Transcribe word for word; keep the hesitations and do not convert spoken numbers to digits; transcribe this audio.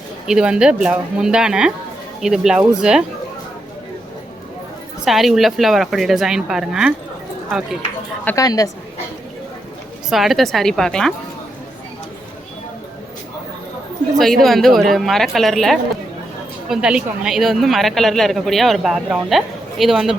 இது வந்து ப்ளவு முந்தான, இது ப்ளவுஸு. Saree உள்ள ஃபுல்லாக வரக்கூடிய டிசைன் பாருங்கள். ஓகே அக்கா, இந்த ஸோ அடுத்த saree பார்க்கலாம். ஸோ இது வந்து ஒரு மர கலரில், கொஞ்சம் தள்ளிக்கோங்களேன். இது வந்து மர கலரில் இருக்கக்கூடிய ஒரு பேக்ரவுண்டு. இது வந்து.